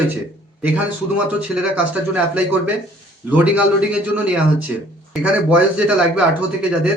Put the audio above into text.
এখানে শুধুমাত্র ছেলেরা কাজটার জন্য অ্যাপ্লাই করবে। লোডিং আনলোডিং এর জন্য নেওয়া হচ্ছে। এখানে বয়স যেটা লাগবে 18 থেকে যাদের।